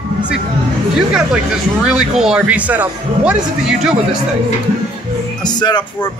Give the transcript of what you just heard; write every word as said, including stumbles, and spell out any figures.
See, you've got like this really cool R V setup. What is it that you do with this thing? I set up for a